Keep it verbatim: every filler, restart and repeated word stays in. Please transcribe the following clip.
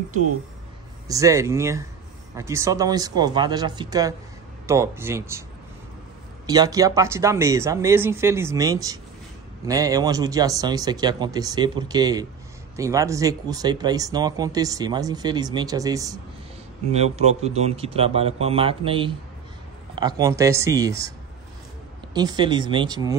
Muito zerinha. Aqui só dá uma escovada já fica top, gente. E aqui a parte da mesa. A mesa, infelizmente, né, é uma judiação isso aqui acontecer, porque tem vários recursos aí para isso não acontecer. Mas infelizmente, às vezes, não é o próprio dono que trabalha com a máquina e acontece isso. Infelizmente,